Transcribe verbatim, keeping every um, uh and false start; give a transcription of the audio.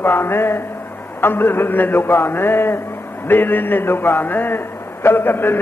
दुकान है, अमृतसर में दुकान है, दिल्ली में दुकान है, कलकत्ते में।